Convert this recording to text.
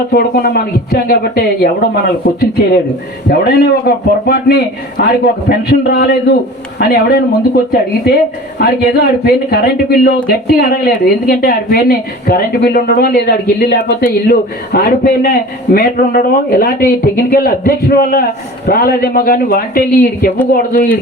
చూడకుండా మనకి ఇచ్చాం కాబట్టి ఎవడో మనల్ని క్వశ్చన్ చేయలేడు. ఎవడైనా ఒక పొరపాటుని ఆడికి ఒక పెన్షన్ రాలేదు అని ఎవడైనా ముందుకు వచ్చి అడిగితే ఆడికి ఏదో ఆడి పేరుని కరెంటు బిల్లు గట్టిగా అడగలేడు. ఎందుకంటే ఆడి పేరుని కరెంటు బిల్లు ఉండడం, లేదా ఆడికి ఇల్లు లేకపోతే ఇల్లు ఆడి పేరునే మీటర్ ఉండడం, ఇలాంటి టెక్నికల్ అధ్యక్షుల వల్ల రాలేదేమో కానీ వాంటెళ్ళి వీడికి ఇవ్వకూడదు, వీడికి.